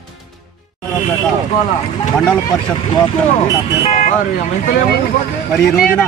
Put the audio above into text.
మండల పరిషత్ కోఆప్షన్ నా పేరు. మరి ఈ రోజున.